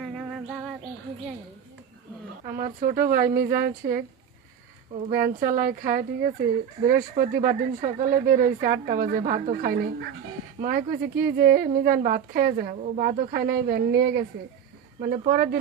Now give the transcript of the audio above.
আমার বাবাকে খুঁজে। আমার ছোট ভাই মিজান শেখ, ও ভ্যান চালায় খায়, ঠিক আছে। বৃহস্পতিবার দিন সকালে বের হয়েছে 8টা বাজে, ভাতও খায় নাই। মায় কইছে কি যে মিজান ভাত খেয়ে যা, ও ভাতও খায় নাই, ভ্যান নিয়ে গেছে। মানে পরের দিন।